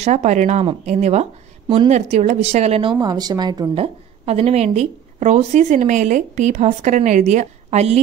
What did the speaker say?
പരിണാമം എന്നിവ മുൻനിർത്തിയുള്ള വിശകലനവും ആവശ്യമായിട്ടുണ്ട്. അതിനുവേണ്ടി റോസി സിനിമയിലെ പി ഭാസ്കരൻ എഴുതിയ അല്ലി.